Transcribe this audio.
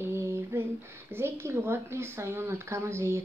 וזה כאילו רק ניסיון עד כמה זה יהיה.